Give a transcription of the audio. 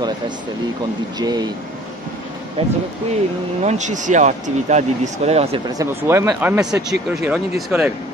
Le feste lì con DJ. Penso che qui non ci sia attività di discoteca, ma se per esempio su MSC Crociere ogni discoteca.